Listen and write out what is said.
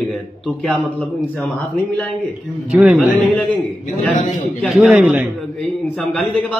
गए तो क्या मतलब इनसे हम हाथ नहीं मिलाएंगे? क्यों नहीं मिलाएंगे? नहीं लगेंगे? क्यों नहीं मिलाएंगे? इनसे हम गाली देके बात।